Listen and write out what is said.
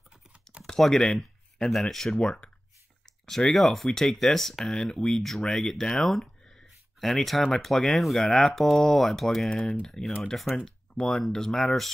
plug it in, and then it should work. So there you go. If we take this and we drag it down, anytime I plug in, we got Apple, I plug in, you know, a different one, doesn't matter.